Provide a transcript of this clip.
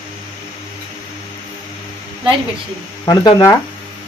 Light పెట్టి. పండుతుందా?